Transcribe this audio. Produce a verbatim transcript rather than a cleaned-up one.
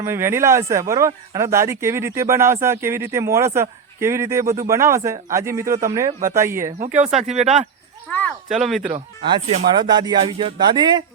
વેણી લાવે છે, બરોબર? અને દાદી કેવી રીતે બનાવશે, કેવી રીતે મોળશે, કેવી રીતે એ બધું બનાવશે, આજે મિત્રો તમને બતાવીએ. હું કેવું સાક્ષી બેટા? ચલો મિત્રો, આ છે અમારા દાદી આવી છે. દાદી.